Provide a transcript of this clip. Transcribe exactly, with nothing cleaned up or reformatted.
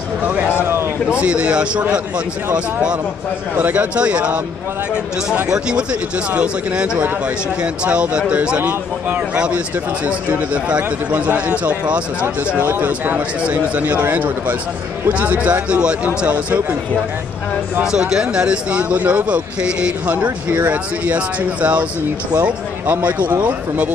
Okay, so you can see the uh, shortcut buttons across the bottom, but I gotta tell you, um, just working with it, it just feels like an Android device. You can't tell that there's any obvious differences due to the fact that it runs on an Intel processor. It just really feels pretty much the same as any other Android device, which is exactly what Intel is hoping for. So again, that is the Lenovo K eight hundred here at C E S two thousand twelve. I'm Michael Oryl for Mobile.